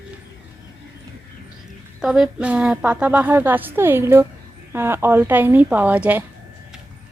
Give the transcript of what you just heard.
তবে পাতাবাহার গাছ তো এগুলো অল টাইমই পাওয়া যায়।